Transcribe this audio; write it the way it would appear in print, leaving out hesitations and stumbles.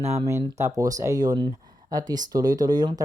Namin. Tapos ayun, at least tuloy-tuloy yung